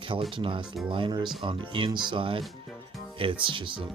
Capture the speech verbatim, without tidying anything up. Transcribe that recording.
Skeletonized liners on the inside. It's just an